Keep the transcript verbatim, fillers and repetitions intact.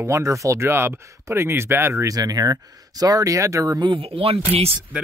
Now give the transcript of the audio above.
Wonderful job putting these batteries in here. So I already had to remove one piece that